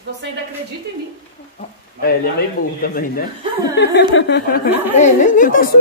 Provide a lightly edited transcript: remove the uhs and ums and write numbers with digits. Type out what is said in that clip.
Você ainda acredita em mim? É, ele é meio burro também, né? É, nem tá.